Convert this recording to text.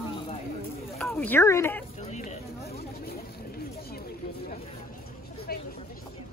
Oh, you're in it. Delete it.